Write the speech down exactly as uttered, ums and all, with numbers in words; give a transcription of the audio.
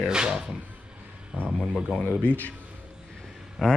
Hairs off them um, when we're going to the beach. All right.